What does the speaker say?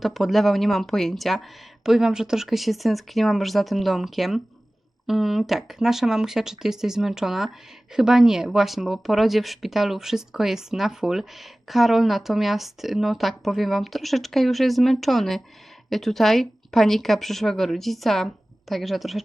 To podlewał, nie mam pojęcia. Powiem wam, że troszkę się stęskniłam już za tym domkiem. Tak, nasza mamusia, czy ty jesteś zmęczona? Chyba nie, właśnie, bo po porodzie w szpitalu wszystko jest na full. Karol natomiast, no tak, powiem wam, troszeczkę już jest zmęczony. Tutaj panika przyszłego rodzica, także troszeczkę.